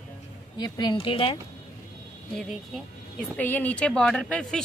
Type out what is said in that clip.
ये प्रिंटेड है, ये देखिए इस पे ये नीचे बॉर्डर पे फिश।